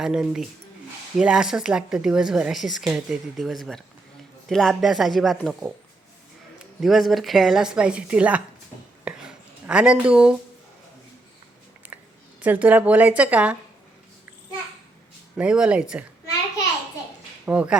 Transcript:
आनंदी. हिला असंच लागतं दिवसभर, अशीच खेळते ती दिवसभर. तिला अभ्यास अजिबात नको, दिवसभर खेळायलाच पाहिजे तिला. आनंदू, चल, तुला बोलायचं का? नाही बोलायचं? हो का?